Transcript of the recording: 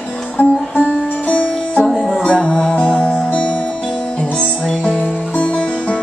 Floating around in his sleep.